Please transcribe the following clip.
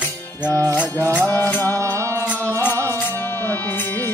Raja Ram.